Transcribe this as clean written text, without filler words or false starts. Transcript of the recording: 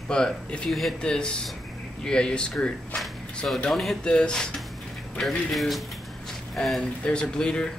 But if you hit this, yeah, you're screwed. So don't hit this, whatever you do. And there's a bleeder.